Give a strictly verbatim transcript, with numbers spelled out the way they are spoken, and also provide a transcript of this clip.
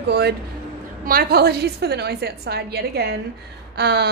Good. My apologies for the noise outside yet again. Um,